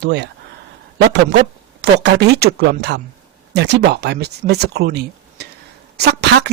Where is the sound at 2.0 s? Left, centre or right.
Right.